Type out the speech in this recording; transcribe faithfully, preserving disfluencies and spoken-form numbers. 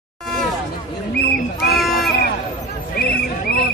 Ni un paso atrás.